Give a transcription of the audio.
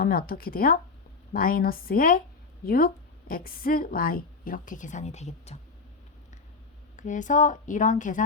어떻게 돼요? 마이너스에 6xy 이렇게 계산이 되겠죠. 그래서 이런 계산.